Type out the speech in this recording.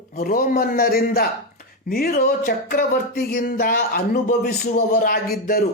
ರೋಮನ್ನರಿಂದ, ನೀರೋ ಚಕ್ರವರ್ತಿಯಿಂದ ಅನುಭವಿಸುವವರಾಗಿದ್ದರು.